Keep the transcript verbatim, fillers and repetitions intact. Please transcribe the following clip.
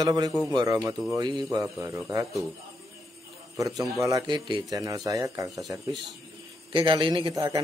Assalamualaikum warahmatullahi wabarakatuh. Berjumpa lagi di channel saya, Kangsa Servis. Oke, kali ini kita akan